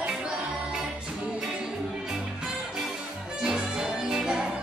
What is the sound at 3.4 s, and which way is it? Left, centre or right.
Music, centre.